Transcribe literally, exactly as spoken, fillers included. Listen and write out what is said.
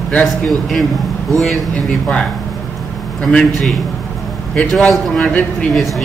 Rescue him who is in the fire. Commentary. It was commanded previously.